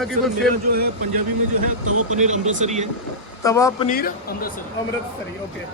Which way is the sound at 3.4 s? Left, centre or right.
Centre.